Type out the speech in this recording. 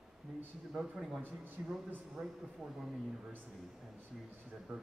She's about 21. She wrote this right before going to university, and she's at Berklee.